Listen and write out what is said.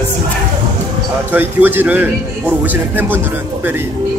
저희 디오지를 보러 오시는 팬분들은 특별히